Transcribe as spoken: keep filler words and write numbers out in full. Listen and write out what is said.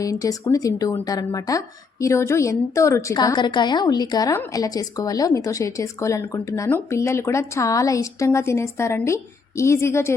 చేసుకుని తింటూ ఉంటారనమాట. ఈరోజు ఎంతో రుచిగా కాకరకాయ ఉల్లికారం ఎలా చేసుకోవాలో మీతో షేర్ చేసుకోవాలనుకుంటున్నాను. పిల్లలు కూడా చాలా ఇష్టంగా తినేస్తారండి. ఈజీగా.